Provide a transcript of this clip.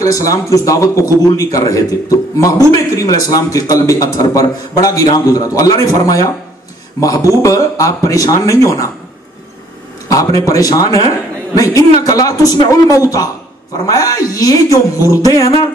अलैहिस्सलाम की उस दावत को कबूल नहीं कर रहे थे। तो महबूब करीम अलैहिस्सलाम के कल्ब अथर पर बड़ा गिरां गुजरा। तो अल्लाह ने फरमाया, महबूब आप परेशान नहीं होना, आपने परेशान है नहीं। इन्नका ला तुस्मिउल मौता, फरमाया ये जो मुर्दे हैं ना,